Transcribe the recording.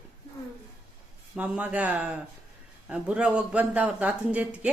ಮೊಮ್ಮಗ ಬುರ್ರ ಹೋಗಿ ಬಂದ ಅವ್ರ ತಾತನ ಜೊತೆಗೆ.